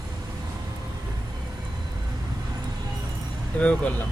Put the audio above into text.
এভাবে করলাম।